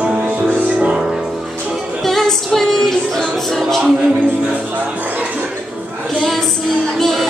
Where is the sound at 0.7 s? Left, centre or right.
Right.